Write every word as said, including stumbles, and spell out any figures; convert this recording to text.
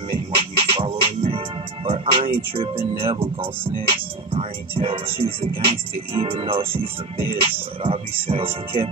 Me, why you following me? But I ain't tripping, never gon' snitch. I ain't tellin'. She's a gangster, even though she's a bitch. But I be sellin'. She kept.